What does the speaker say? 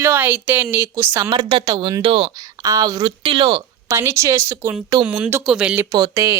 అయితే నీకు సమర్థత ఉందో ఆ వృత్తిలో పని చేసుకుంటూ ముందుకు వెళ్ళిపోతే.